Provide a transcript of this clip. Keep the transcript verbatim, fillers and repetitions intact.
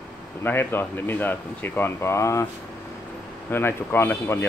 Cũng đã hết rồi, đến bây giờ cũng chỉ còn có hơn hai chục con thôi, không còn nhiều.